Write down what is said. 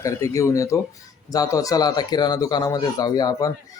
ते घेऊन येतो, जातो. चला, आता किराणा दुकानामध्ये जाऊया आपण.